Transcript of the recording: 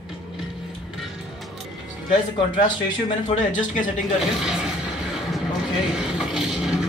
Guys, the contrast ratio मैंने थोड़े adjust किया सेटिंग करके। ओके।